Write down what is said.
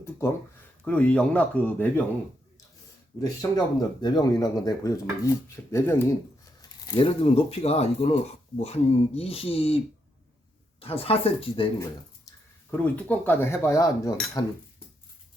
뚜껑. 그리고 이 영락 그 매병, 우리 시청자분들 매병이라는 거 내가 보여주면 이 매병이 예를 들면 높이가 이거는 뭐 한 20, 한 4cm 되는 거예요. 그리고 이 뚜껑까지 해봐야 이제 한